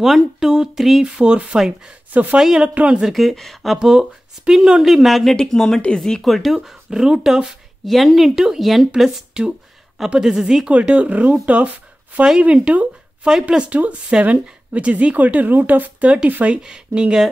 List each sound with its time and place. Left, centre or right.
0.0 s speech: centre
1.0 s speech: right
2.7 s speech: right
3.1 s speech: centre
3.7 s speech: centre
5.3 s speech: centre
6.2 s speech: centre
7.8 s speech: centre
9.4 s speech: centre
10.7 s speech: right
13.7 s speech: right
16.6 s speech: centre